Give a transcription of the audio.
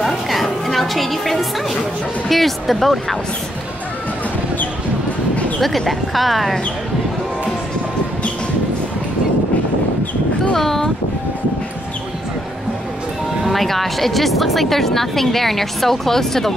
Welcome, and I'll trade you for the sign. Here's the boathouse. Look at that car. Cool. Oh my gosh, it just looks like there's nothing there and you're so close to the